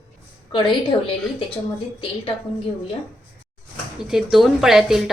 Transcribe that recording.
कढई ठेवलेली, त्याच्यामध्ये तेल टाकून घेऊया. इथे 2 पळ्या तेल.